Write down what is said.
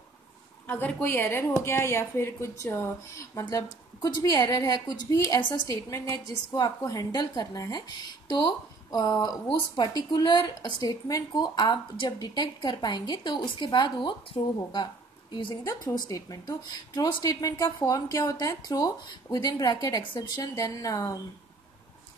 अगर कोई एरर हो गया या फिर कुछ मतलब कुछ भी एरर है, कुछ भी ऐसा स्टेटमेंट है जिसको आपको हैंडल करना है, तो वो उस पर्टिकुलर स्टेटमेंट को आप जब डिटेक्ट कर पाएंगे तो उसके बाद वो थ्रो होगा using the throw statement. तो थ्रो स्टेटमेंट का फॉर्म क्या होता है? Throw within bracket exception, then.